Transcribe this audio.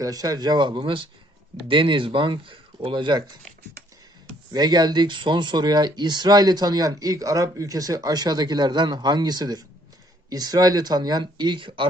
Arkadaşlar cevabımız Denizbank olacak. Ve geldik son soruya. İsrail'i tanıyan ilk Arap ülkesi aşağıdakilerden hangisidir? İsrail'i tanıyan ilk